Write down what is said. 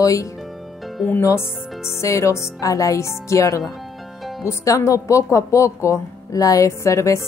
Doy unos ceros a la izquierda, buscando poco a poco la efervescencia.